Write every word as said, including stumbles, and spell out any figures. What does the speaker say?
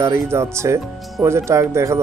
গাড়ি যাচ্ছে, ওই যে ট্রাক দেখা।